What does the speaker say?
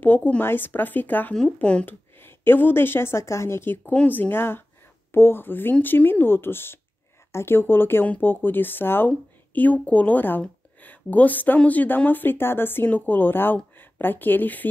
Pouco mais para ficar no ponto. Eu vou deixar essa carne aqui cozinhar por 20 minutos. Aqui eu coloquei um pouco de sal e o colorau. Gostamos de dar uma fritada assim no colorau para que ele fique.